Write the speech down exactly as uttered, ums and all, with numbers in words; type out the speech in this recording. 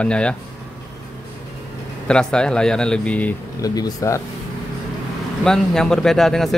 Ya. Terasa ya layarnya lebih lebih besar. Cuman yang berbeda dengan